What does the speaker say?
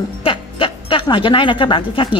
Cắt cắt cắt ngoài cho nấy là các bạn cứ cắt nhẹ.